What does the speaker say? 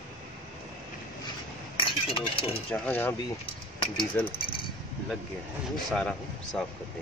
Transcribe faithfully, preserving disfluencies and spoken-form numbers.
ठीक है दोस्तों, जहाँ जहाँ भी डीजल लग गया है वो सारा हम साफ़ कर देंगे।